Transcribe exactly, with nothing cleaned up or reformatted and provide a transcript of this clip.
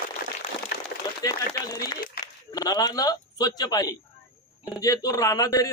प्रत्येकाच्या घरी नळानं स्वच्छ पाणी, म्हणजे तो रानात जरी.